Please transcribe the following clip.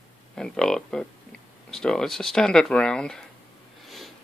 envelope, but still, it's a standard round.